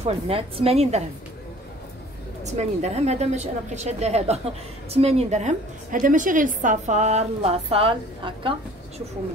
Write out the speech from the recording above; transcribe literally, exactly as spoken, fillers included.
البنات ثمانين درهم، ثمانين درهم. هذا ماشي أنا بقيت شاده هذا ثمانين درهم. هذا ماشي غير السفر la salle هكا. شوفوا.